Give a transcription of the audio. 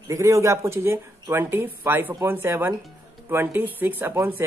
दिख रही होगी आपको चीजें, 25/7, 26/7।